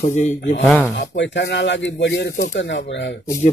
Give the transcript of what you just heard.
हाँ। पैसा ना लागी, बड़ियर को के ना बढ़ावे। जे।